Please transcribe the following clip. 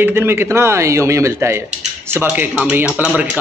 एक दिन में कितना योमिया मिलता है ये सुबह के काम में, यहाँ प्लम्बर के काम?